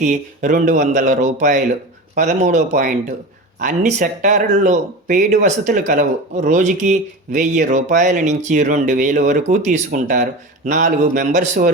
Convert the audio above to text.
200 రూపాయలు. 13వ పాయింట్, అన్ని సెక్టారుల్లో పెయిడ్ వసతులు కలవు. రోజుకి 1000 రూపాయల నుంచి 2000 వరకు తీసుకుంటారు. 4 మెంబర్స్.